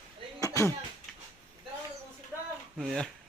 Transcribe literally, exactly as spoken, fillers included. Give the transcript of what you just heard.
Yeah.